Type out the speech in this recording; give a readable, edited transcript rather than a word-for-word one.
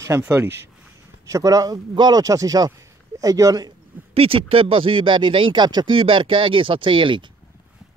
Sem föl is. És akkor a galocsasz is egy olyan picit több az überni, de inkább csak überke egész a célig.